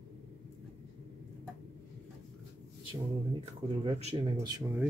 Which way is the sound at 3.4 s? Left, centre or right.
Right.